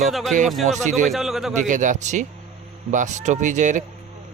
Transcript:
লক্ষ্যে মসজিদের দিকে যাচ্ছি। বাস স্টপেজের।